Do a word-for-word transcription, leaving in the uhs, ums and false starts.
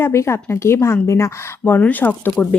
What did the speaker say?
আবেগ আপনাকে ভাঙবে না, বরং শক্ত করবে।